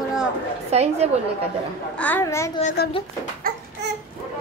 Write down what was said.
सही से बोलने का जरा। Alright, welcome to.